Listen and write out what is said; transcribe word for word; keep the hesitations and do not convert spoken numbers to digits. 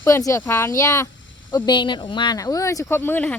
เปื้อนเสื้อขาวนี่ย่าโอ้ยเบงนั่นออกมานะเอ้ยสิครบมือนะฮะ.